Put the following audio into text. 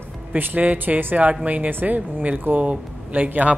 पिछले 6 से 8 महीने से मेरे को यहाँ।